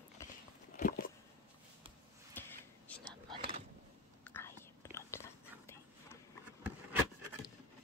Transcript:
그리고 지난번에 아이브로도 샀는데.